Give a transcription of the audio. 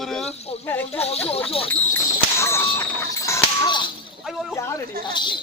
ஐயோ, ஐயோ, ஐயோ, ஐயோ. யாரடியா?